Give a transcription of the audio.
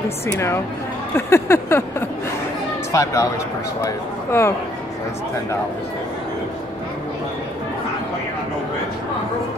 Casino. It's $5 per swipe. Oh. So it's $10.